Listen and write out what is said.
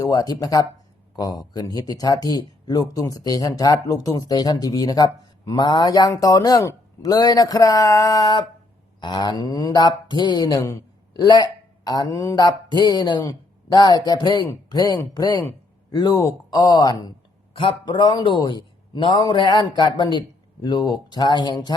โออาทิตย์นะครับ ก็ขึ้นฮิตติดชาร์ตที่ลูกทุ่งสเตชันชาร์ตลูกทุ่งสเตชันทีวีนะครับ มาอย่างต่อเนื่องเลยนะครับ อันดับที่หนึ่งและอันดับที่หนึ่งได้แก่เพลง เพลง เพลง ลูกอ้อน ขับร้องโดยน้องไรอันกาดบัณฑิต ลูกชายแห่งชาติ